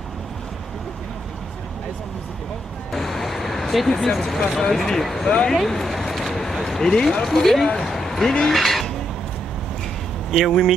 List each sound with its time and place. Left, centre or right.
2.9 s speech: centre
5.5 s a sound: centre
6.9 s speech: centre
10.3 s speech: centre